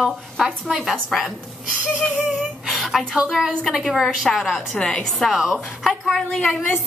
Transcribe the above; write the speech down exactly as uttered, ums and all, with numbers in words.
Back to my best friend. I told her I was gonna give her a shout out today, so hi Carly, I miss